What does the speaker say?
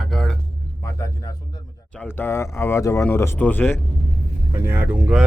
આગળ માતાજીના સુંદર મજા ચાલતા આવવા જવાનો રસ્તો છે અને આ ડુંગર.